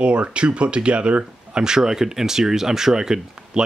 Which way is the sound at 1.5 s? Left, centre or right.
Centre.